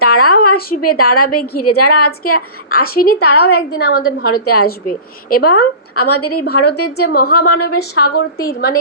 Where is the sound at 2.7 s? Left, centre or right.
Left.